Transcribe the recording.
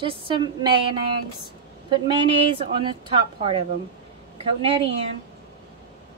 Just some mayonnaise. Put mayonnaise on the top part of them. Coating that in.